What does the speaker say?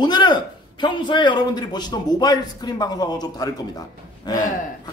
오늘은 평소에 여러분들이 보시던 모바일 스크린 방송하고 좀 다를 겁니다. 네.